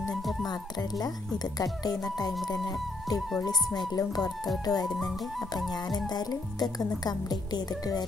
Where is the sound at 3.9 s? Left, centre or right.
Left.